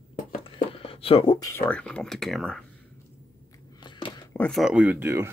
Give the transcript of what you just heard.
So, whoops, sorry, bumped the camera. What I thought we would do